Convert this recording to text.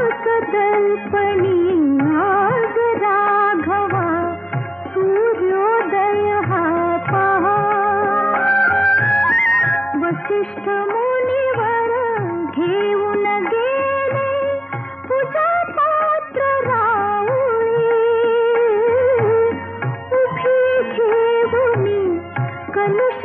दर्पणी आज राघवा सूर्योदय हा पहा. वसिष्ठ मुनिवर घेऊन गेले पूजा पात्र राऊळी, उभी घेऊनी कलश.